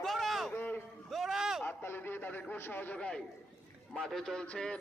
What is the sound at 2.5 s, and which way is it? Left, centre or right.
Speech, left.